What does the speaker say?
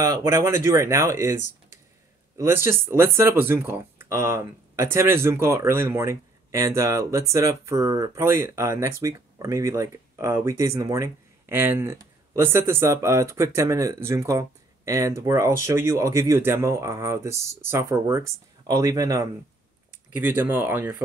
What I want to do right now is let's set up a Zoom call, a 10-minute Zoom call early in the morning, and let's set up for probably next week or maybe like weekdays in the morning. And let's set this up, a quick 10-minute Zoom call, and where I'll show you, I'll give you a demo on how this software works. I'll even give you a demo on your phone.